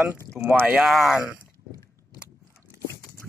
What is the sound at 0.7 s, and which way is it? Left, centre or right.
Speech, centre.